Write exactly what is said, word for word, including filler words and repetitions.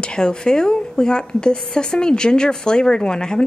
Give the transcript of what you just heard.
Tofu. We got this sesame ginger flavored one. I haven't